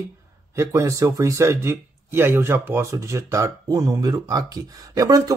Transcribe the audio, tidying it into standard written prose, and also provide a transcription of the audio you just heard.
Reconheceu o Face ID e aí eu já posso digitar o número aqui. Lembrando que eu